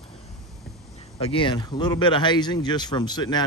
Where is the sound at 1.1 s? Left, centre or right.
Left.